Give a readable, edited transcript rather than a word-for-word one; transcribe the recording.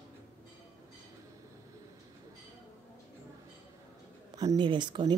అన్నీ వేసుకొని.